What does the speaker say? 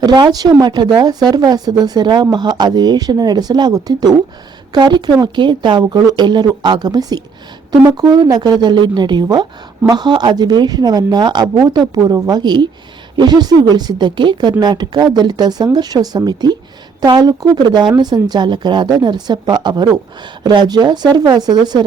ರಾಜ್ಯ ಮಟ್ಟದ ಸರ್ವ ಸದಸ್ಯರ ಮಹಾ ಅಧಿವೇಶನ ನಡೆಸಲಾಗುತ್ತಿದ್ದು, ಕಾರ್ಯಕ್ರಮಕ್ಕೆ ತಾವುಗಳು ಎಲ್ಲರೂ ಆಗಮಿಸಿ ತುಮಕೂರು ನಗರದಲ್ಲಿ ನಡೆಯುವ ಮಹಾ ಅಧಿವೇಶನವನ್ನು ಅಭೂತಪೂರ್ವವಾಗಿ ಯಶಸ್ವಿಗೊಳಿಸಿದ್ದಕ್ಕೆ ಕರ್ನಾಟಕ ದಲಿತ ಸಂಘರ್ಷ ಸಮಿತಿ ತಾಲೂಕು ಪ್ರಧಾನ ಸಂಚಾಲಕರಾದ ನರಸಪ್ಪ ಅವರು ರಾಜ್ಯ ಸರ್ವ ಸದಸ್ಯರ.